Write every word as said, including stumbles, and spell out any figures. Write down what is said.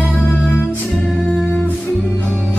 Two, three.